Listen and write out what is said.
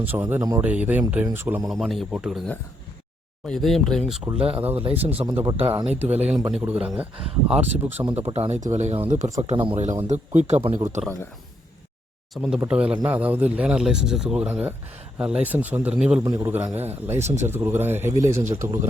வந்து நம்மளுடைய இதயம் டிரைவிங் ஸ்கூல் மூலமாக நீங்கள் போட்டுக்கிடுங்க. இதயம் டிரைவிங் ஸ்கூலில் அதாவது லைசன்ஸ் சம்மந்தப்பட்ட அனைத்து வேலைகளும் பண்ணி கொடுக்குறாங்க. ஆர்சி புக் சம்மந்தப்பட்ட அனைத்து வேலைகளும் வந்து பெர்ஃபெக்டான முறையில் வந்து குயிக்காக பண்ணி கொடுத்துட்றாங்க. சம்மந்தப்பட்ட வேலைன்னா அதாவது லேர்னர் லைசன்ஸ் எடுத்து கொடுக்குறாங்க, லைசன்ஸ் வந்து ரினிவல் பண்ணி கொடுக்குறாங்க, லைசன்ஸ் எடுத்து கொடுக்குறாங்க, ஹெவி லைசன்ஸ் எடுத்து கொடுக்குறாங்க.